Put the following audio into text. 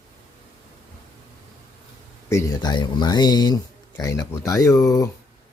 Pwede na tayong kumain. Kain na po tayo.